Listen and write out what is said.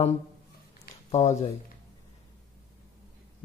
পাওয়া যায়।